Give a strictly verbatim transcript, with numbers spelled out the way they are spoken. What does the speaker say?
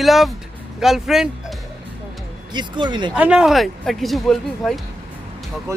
Beloved girlfriend. Kiss করবি নাকি? না ভাই, আর কিছু বলবি ভাই? সকল।